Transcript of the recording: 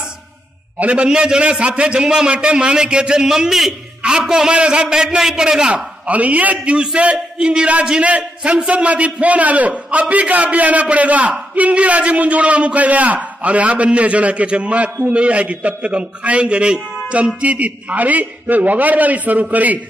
અને બંને જણા સાથે જમવા માટે માને કે છે, મમ્મી, આપકો હમારે સાથ બેઠના હી પડેગા. અને એ જ દિવસે ઇન્દિરાજીને સંસદમાંથી ફોન આવ્યો, અભી કા અભી આના પડેગા. ઇન્દિરાજી મૂંઝવણમાં મુકાઈ ગયા. અને આ બંને જણા કે છે, માં, તું નહીં આએગી તબ તક હમ ખાએંગે નહીં. ચમચીથી થાળી વગાડવાની શરૂ કરી.